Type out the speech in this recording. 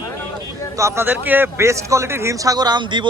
তো আপনাদেরকে বেস্ট কোয়ালিটির হিমসাগর আম দিব।